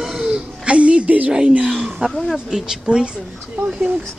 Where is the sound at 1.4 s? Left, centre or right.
Right.